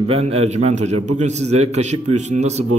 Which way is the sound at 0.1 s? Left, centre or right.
Right.